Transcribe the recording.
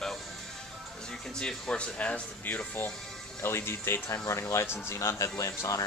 As you can see, of course, it has the beautiful LED daytime running lights and xenon headlamps on her.